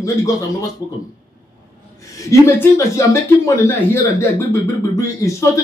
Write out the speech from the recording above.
When the gods have never spoken. You may think that you are making money now here and there, insulting.